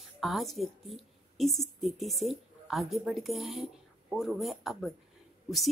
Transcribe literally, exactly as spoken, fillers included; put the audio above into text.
आज व्यक्ति इस स्थिति से आगे बढ़ गया है और वह अब उसी।